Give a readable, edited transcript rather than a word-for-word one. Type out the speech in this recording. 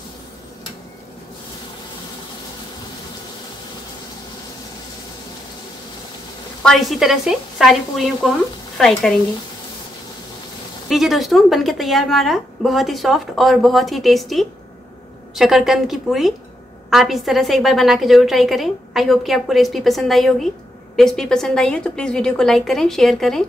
और इसी तरह से सारी पूरियों को हम फ्राई करेंगे। लीजिए दोस्तों, बनके तैयार हमारा बहुत ही सॉफ्ट और बहुत ही टेस्टी शकरकंद की पूरी। आप इस तरह से एक बार बना के जरूर ट्राई करें। I hope कि आपको रेसिपी पसंद आई होगी। रेसिपी पसंद आई हो तो प्लीज़ वीडियो को लाइक करें, शेयर करें।